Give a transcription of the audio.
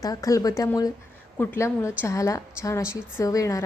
खलबत्त्यामुळे कुटल्यामुळं चहाला छान अशी चव येणार.